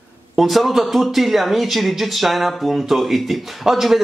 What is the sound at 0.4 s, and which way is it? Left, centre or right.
Speech, centre.